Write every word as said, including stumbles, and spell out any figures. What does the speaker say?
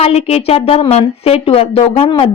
मालिकेच्या दरम्यान सेटवर दोघांमध्ये.